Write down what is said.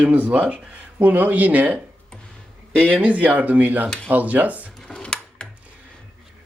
Var. Bunu yine eğemiz yardımıyla alacağız.